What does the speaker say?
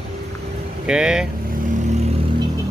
Oke.